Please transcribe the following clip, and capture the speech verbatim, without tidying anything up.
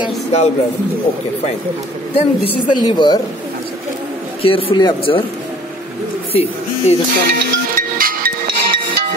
Gallbladder. Okay, fine. Then this is the liver. Carefully observe. See,